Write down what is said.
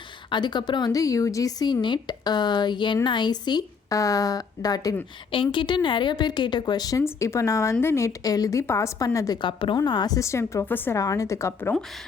அதுக்கப்புறம் வந்து UGCNET nic.in. என்கிட்ட நிறைய பேர் கேட்ட கொஷின்ஸ். இப்போ நான் வந்து நெட் எழுதி பாஸ் பண்ணதுக்கப்புறம், நான் அசிஸ்டன்ட் ப்ரொஃபஸர் ஆனதுக்கப்புறம்.